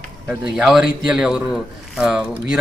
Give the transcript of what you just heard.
ಅದು ಯಾವ ರೀತಿಯಲ್ಲಿ ಅವರು ವೀರ.